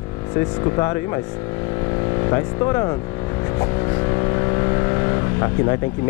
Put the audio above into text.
Vocês escutaram aí, mas tá estourando. Aqui nós tem que